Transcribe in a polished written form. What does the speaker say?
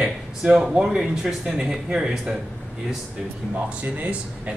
Okay, so what we are interested in here is the heme oxygenase and